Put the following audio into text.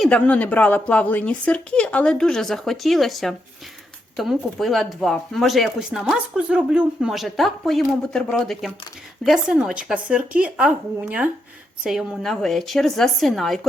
Давно не брала плавлені сирки, але дуже захотілося, тому купила два. Може, якусь намазку зроблю, може, так поїмо бутербродики. Для синочка сирки Агуша, це йому на вечір, засинайко.